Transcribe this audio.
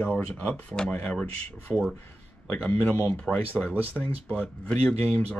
and up for my average, for like a minimum price that I list things, but video games